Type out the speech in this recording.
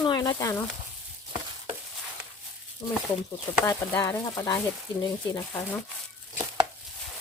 น้อยเนาะจ้าเนาะ หน่อไม้ส้มสูตรสไตล์ปาดาเด้อค่ะปาดาเห็ดกินจังซี่นะคะเนาะ